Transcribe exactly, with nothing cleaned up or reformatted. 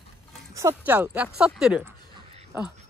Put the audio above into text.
腐っちゃう。いや、腐ってる。あ。